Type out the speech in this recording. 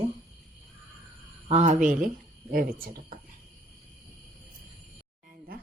ആവിയിൽ വേവിച്ചെടുക്കാം. എന്താ?